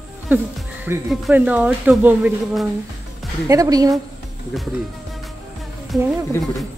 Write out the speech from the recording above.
இப்போ இந்த ஆட்டோ பாம்பு வெடிக்க போகிறாங்க. எதை பிடிக்கணும்? இது எப்படி? எங்க?